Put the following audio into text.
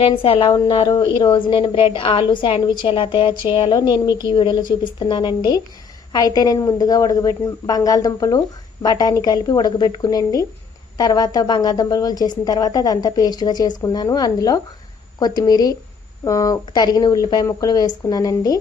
Friends, ఎలా ఉన్నారు? ఈరోజు నేను బ్రెడ్ ఆలు శాండ్విచ్ ఎలా తయారు చేయాలో నేను మీకు ఈ వీడియోలో చూపిస్తున్నానండి. అయితే నేను ముందుగా ఉడకబెట్టిన బంగాళదుంపలు బఠానీ కలిపి ఉడకబెట్టుకునండి. తర్వాత బంగాళదుంపలు చేసిన తర్వాత అదంతా పేస్ట్గా చేసుకున్నాను. అందులో కొత్తిమీర, తరిగిన ఉల్లిపాయ ముక్కలు వేసుకున్నానండి.